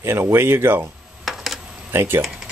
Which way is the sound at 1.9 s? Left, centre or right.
Right.